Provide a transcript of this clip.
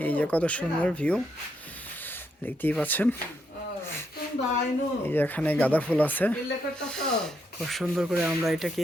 এই যে কত সুন্দর ভিউ দেখতেই পাচ্ছেন। এই যে এখানে গাঁদা ফুল আছে, খুব সুন্দর করে আমরা এটাকে।